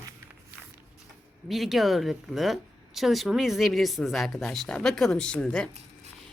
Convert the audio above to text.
Bilgi ağırlıklı çalışmamı izleyebilirsiniz arkadaşlar. Bakalım şimdi.